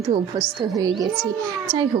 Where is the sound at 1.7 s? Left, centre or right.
Centre.